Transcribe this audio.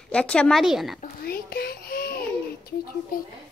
E a tia Mariana. Oi, galera, tudo bem?